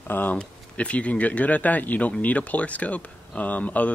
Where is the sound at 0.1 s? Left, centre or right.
Left.